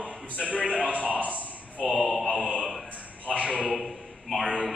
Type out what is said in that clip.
We've separated our tasks for our partial Mario.